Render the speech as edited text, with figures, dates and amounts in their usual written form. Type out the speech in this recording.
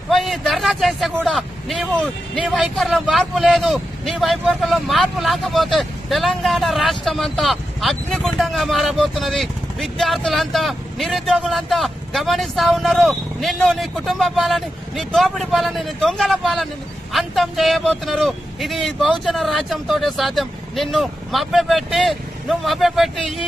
పోయి ధర్నా చేస్తే కూడా నీవు నీ వైఖరిలో మార్పు లేదు. నీ వైఖరిలో మార్పు లేకపోతే తెలంగాణ రాష్ట్రం అంతా అగ్నిగుండంగా మారబోతున్నది. విద్యార్థులంతా, నిరుద్యోగులంతా గమనిస్తా ఉన్నారు. నిన్ను, నీ కుటుంబ పాలని, నీ దోపిడి పాలని, నీ దొంగల పాలని అంతం చేయబోతున్నారు. ఇది బహుజన రాజ్యంతో సాధ్యం. నిన్ను మభ్యపెట్టి, నువ్వు మభ్యపెట్టి ఈ